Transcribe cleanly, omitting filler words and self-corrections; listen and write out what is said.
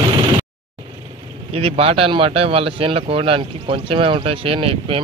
ఇది బాట అనమాట. వాళ్ళ చేనులకు పోవడానికి కొంచెమే ఉంటుంది, చేను ఎక్కువ ఏం.